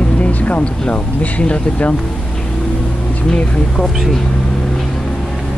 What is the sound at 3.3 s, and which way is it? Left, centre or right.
Speech, left.